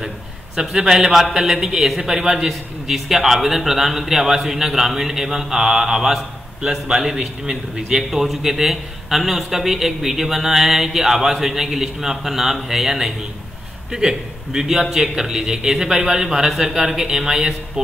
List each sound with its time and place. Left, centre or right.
0.6 s a man's voice: centre